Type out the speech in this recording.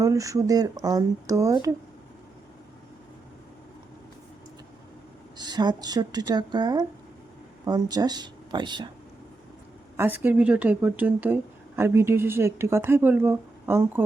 সুদের অন্তর 67 টাকা 50 পয়সা। আজকের ভিডিওটা এই পর্যন্তই। আর ভিডিও শেষে একটি কথাই বলবো, অঙ্ক।